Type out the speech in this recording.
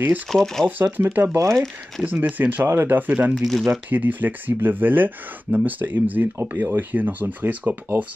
Fräskorbaufsatz mit dabei. Ist ein bisschen schade, dafür dann, wie gesagt, hier die flexible Welle. Und dann müsst ihr eben sehen, ob ihr euch hier noch so einen Fräskorbaufsatz